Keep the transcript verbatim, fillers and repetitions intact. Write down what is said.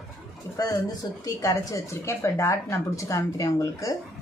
இப்போ அதை வந்து சுற்றி கரைச்சி வச்சுருக்கேன். இப்போ டாட் நான் பிடிச்சி காமிக்கிறேன் உங்களுக்கு.